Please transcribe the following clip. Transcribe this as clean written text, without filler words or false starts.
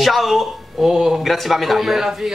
Ciao! Oh, grazie per la medaglia. Come la figa.